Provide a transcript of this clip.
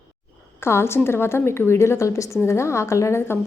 కాల్చిన తర్వాత మీకు వీడియోలో కనిపిస్తుంది కదా, ఆ కలర్ అనేది.